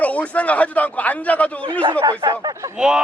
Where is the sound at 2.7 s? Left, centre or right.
Centre.